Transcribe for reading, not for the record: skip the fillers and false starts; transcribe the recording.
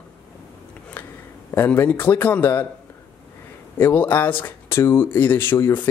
And when you click on that, it will ask to either show your face.